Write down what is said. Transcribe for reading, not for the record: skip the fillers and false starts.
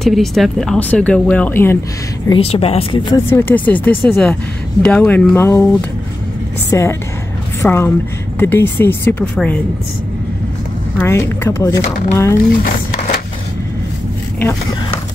Activity stuff that also go well in your Easter baskets. Let's see what this is. This is a dough and mold set from the DC Superfriends. Right? A couple of different ones. Yep.